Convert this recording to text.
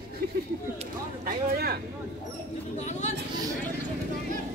Đánh rồi nhá.